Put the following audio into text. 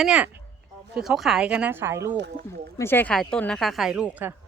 เนี่ย คือเขาขายกันนะ ขายลูก ไม่ใช่ขายต้นนะคะ ขายลูกค่ะ